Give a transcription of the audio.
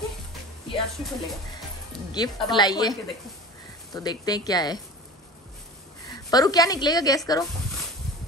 ये अर्शु खोलेगा। गिफ्ट लाइए, देखो तो देखते हैं क्या है। परू क्या निकलेगा, गैस करो।